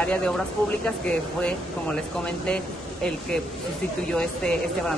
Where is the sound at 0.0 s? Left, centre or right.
Centre.